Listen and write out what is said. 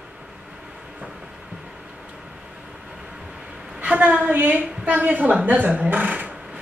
하나의 땅에서 만나잖아요.